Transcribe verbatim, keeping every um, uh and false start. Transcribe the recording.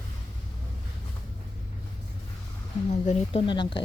Mga ganito na lang.